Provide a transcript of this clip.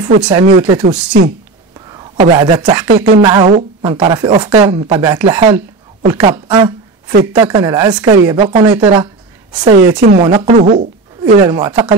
1963. وبعد التحقيق معه من طرف أوفقير من طبيعة الحال والكاب 1 في الثكنة العسكرية بالقنيطرة، سيتم نقله إلى المعتقل.